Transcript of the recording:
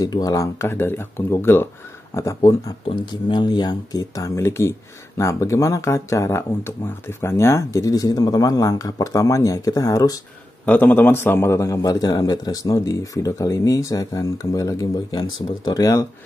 Dua langkah dari akun Google ataupun akun Gmail yang kita miliki. Nah, bagaimanakah cara untuk mengaktifkannya? Jadi di sini teman-teman, langkah pertamanya kita harus. Halo teman-teman, selamat datang kembali channel MD Tresno. Di video kali ini saya akan kembali lagi membagikan sebuah tutorial.